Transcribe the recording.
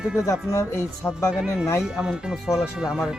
যে আপনার এই ছাদ বাগানে নাই এমন কোনো ফল আসলে আমার।